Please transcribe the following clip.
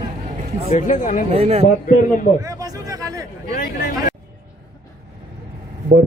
भेटले का नाही? 72 नंबर.